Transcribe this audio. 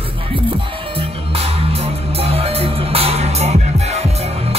(no speech)